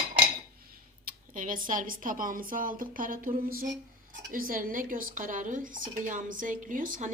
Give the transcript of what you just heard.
Evet, servis tabağımıza aldık taratorumuzu. Üzerine göz kararı sıvı yağımızı ekliyoruz. Hani